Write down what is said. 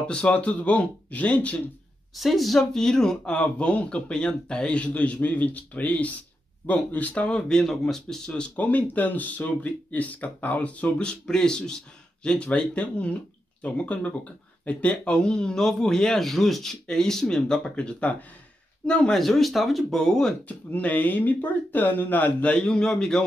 Pessoal, tudo bom? Gente, vocês já viram a Avon Campanha 10 de 2023? Bom, eu estava vendo algumas pessoas comentando sobre esse catálogo, sobre os preços. Gente, vai ter um... Tem alguma coisa na minha boca. Vai ter um novo reajuste. É isso mesmo, dá para acreditar? Não, mas eu estava de boa, tipo, nem me importando nada. Daí o meu amigão